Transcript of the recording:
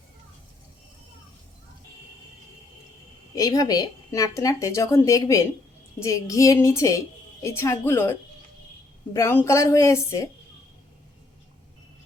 এইভাবে নাড়তে নাড়তে যখন দেখবেন যে ঘিয়ের নিচেই এই ছাঁকগুলো ব্রাউন কালার হয়ে এসছে।